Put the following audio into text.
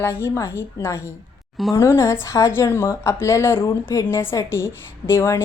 माहीत नाही. म्हणूनच हा जन्म आपल्याला ऋण फेडण्यासाठी देवाने.